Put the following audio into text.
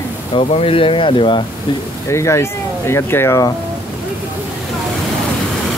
Oh, pamilya nga, di ba? Hey guys, ingat kayo.